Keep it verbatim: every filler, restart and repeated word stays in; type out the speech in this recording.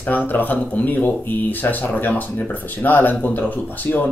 Están trabajando conmigo y se ha desarrollado más a nivel profesional, ha encontrado su pasión.